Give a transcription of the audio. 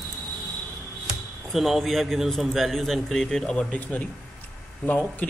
So now we have given some values and created our dictionary. Now